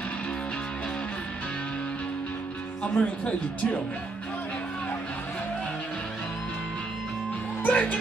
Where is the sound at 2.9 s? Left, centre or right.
Left.